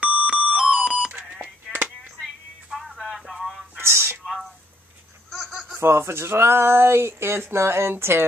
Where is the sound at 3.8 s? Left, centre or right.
Right.